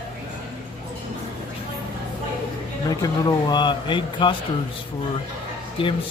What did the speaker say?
Making little egg custards for dim